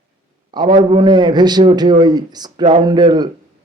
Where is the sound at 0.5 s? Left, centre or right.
Centre.